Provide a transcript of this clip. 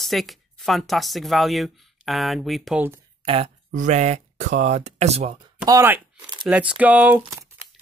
Fantastic value. And we pulled a rare card as well. All right, let's go.